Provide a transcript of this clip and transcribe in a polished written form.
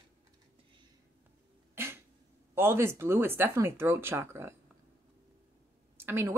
All this blue, it's definitely throat chakra. I mean,